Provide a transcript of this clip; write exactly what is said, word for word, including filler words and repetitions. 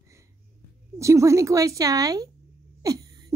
Do you want to go outside?